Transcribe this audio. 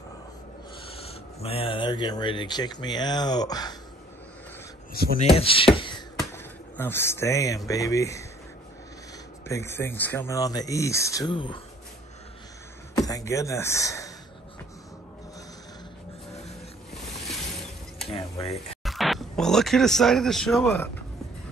Man, they're getting ready to kick me out. It's Wenatchee. I'm staying, baby. Big things coming on the east, too. Thank goodness. Can't wait. Well, look who decided to show up.